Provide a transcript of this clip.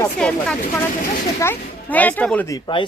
Same কাজ করা যেটা সেটাই। ভাই, প্রাইসটা বলে দিই, প্রাইস।